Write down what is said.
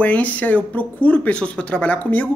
Eu procuro pessoas para trabalhar comigo.